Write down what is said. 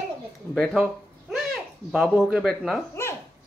बैठो। बाबू होके बैठना। नहीं।